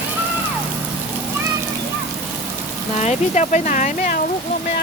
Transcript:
ไหนพี่จะเอาไปไหนไม่เอาลูกไม่เอา